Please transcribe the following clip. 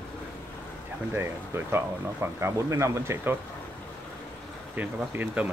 Vấn đề tuổi thọ của nó quảng cáo 40 năm vẫn chạy tốt, nên các bác yên tâm.